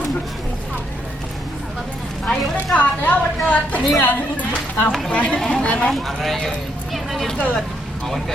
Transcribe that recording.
ไปยังไม่ได้กอดแล้ววันเกิด นี่ไง เอาไป อะไรเอ่ย วันเกิด อ๋อวันเกิด